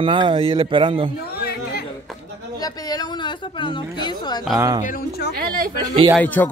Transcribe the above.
Nada, y él esperando. No, es que le pidieron uno de estos, pero no quiso. Entonces quiere un choco. Y hay choco.